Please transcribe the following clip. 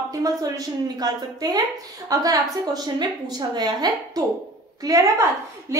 Optimal solution निकाल सकते हैं अगर आपसे क्वेश्चन में पूछा गया है तो। क्लियर है बात?